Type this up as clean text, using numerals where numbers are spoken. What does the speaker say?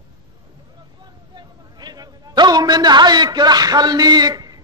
ومن هيك رح خليك.